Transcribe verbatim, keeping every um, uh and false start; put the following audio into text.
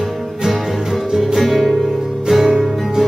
(no speech)